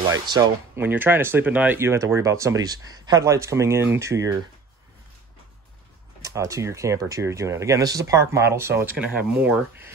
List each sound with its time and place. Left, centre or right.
0.1 s speech: centre
6.2 s speech: centre